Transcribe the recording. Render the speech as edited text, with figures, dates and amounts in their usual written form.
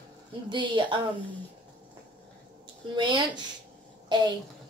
The ranch, a